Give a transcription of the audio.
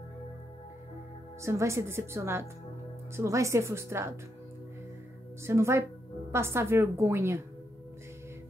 Você não vai ser decepcionado. Você não vai ser frustrado. Você não vai passar vergonha.